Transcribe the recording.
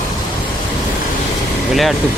விளையாட்டு.